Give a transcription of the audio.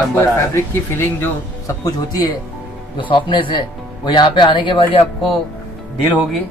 आपको फैब्रिक की फीलिंग जो सब कुछ होती है, जो सॉफ्टनेस है, वो यहाँ पे आने के बाद ही आपको डील होगी।